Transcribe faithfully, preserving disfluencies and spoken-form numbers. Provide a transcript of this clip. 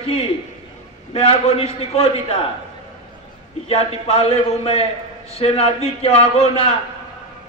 Με αγωνιστικότητα, γιατί παλεύουμε σε ένα δίκαιο αγώνα.